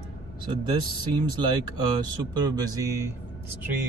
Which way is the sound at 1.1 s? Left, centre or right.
Centre.